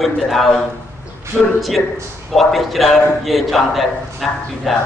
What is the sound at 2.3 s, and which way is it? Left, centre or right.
A man's voice, centre.